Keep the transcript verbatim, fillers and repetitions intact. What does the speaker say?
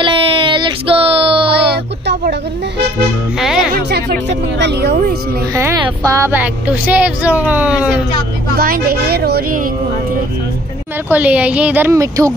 Let's go. कुत्ता बड़ा गंदा है। हैं शेफर्ड से पंगा लिया हुआ इसने। हैं, far back to safe zone. गाय देखिए रो रही घूमती है। मेरे को ले आइए इधर मिट्ठू।